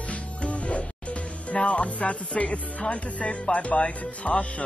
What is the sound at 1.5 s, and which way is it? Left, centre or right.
Speech, left.